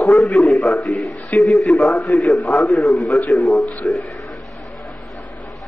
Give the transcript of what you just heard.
खोज भी नहीं पाती। सीधी सी बात है कि भागे हम बचे मौत से।